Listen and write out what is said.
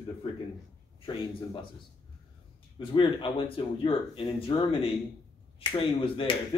The freaking trains and buses. It was weird. I went to Europe, and in Germany, train was there. If